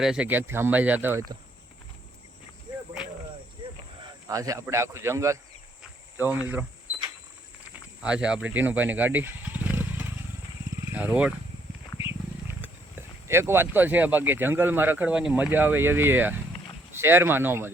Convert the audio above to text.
છે ક્યાંકથી અંબાઈ જતા હોય તો. આ છે આપણે આખું જંગલ. જો મિત્રો, આ છે આપણે ટીનુભાઈની ગાડી, આ રોડ. એક વાત તો છે, બાકી જંગલમાં રખડવાની મજા આવે એવી શહેરમાં ન મજા.